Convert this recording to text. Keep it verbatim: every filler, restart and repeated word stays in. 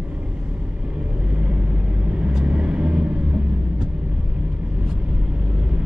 (no speech)